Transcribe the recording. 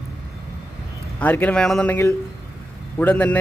ആർക്കെങ്കിലും വേണമെന്നുണ്ടെങ്കിൽ ഉടൻ തന്നെ.